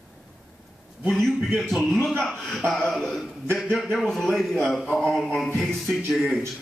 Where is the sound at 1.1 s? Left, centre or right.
Centre.